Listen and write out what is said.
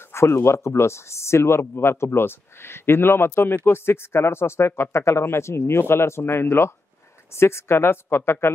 Full work blouse, silver work blouse. ఇందులో మొత్తం మీకు 6 కలర్స్ వస్తాయి. కొత్త colour matching, new colours ఉన్నాయి ఇందులో. 6 కలర్స్, కొత్త కలర్.